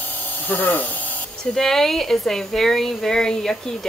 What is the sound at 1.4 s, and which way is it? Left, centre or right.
Speech, centre.